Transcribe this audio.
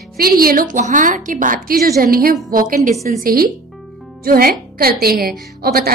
फिर ये लोग वहां के बाद की जो जर्नी है walk and distance से ही जो है करते हैं। और बता